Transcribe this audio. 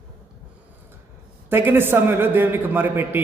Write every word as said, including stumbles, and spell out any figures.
తగిన సమయంలో దేవునికి మొరపెట్టి.